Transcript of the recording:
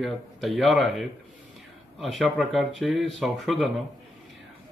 तयार आहेत. अशा प्रकारचे संशोधनं.